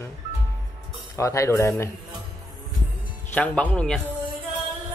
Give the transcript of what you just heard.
Có thấy đồ đềm này, sáng bóng luôn nha.